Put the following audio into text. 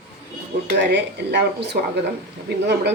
കൂട്ടുകാരെ എല്ലാവർക്കും സ്വാഗതം. അപ്പോൾ ഇന്ന് നമ്മുടെ